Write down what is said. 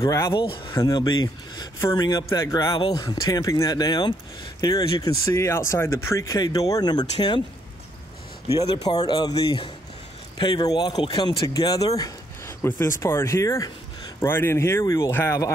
Gravel, and they'll be firming up that gravel and tamping that down. Here, as you can see, outside the pre-K door, number 10, the other part of the paver walk will come together with this part here. Right in here, we will have